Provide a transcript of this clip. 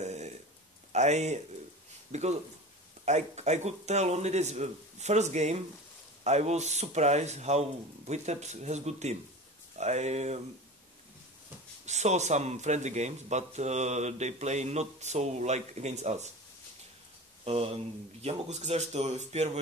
Because I could tell only this first game, I was surprised how Vitebsk has good team. I saw some friendly games, but they play not so like against us. Я могу сказать, что в первой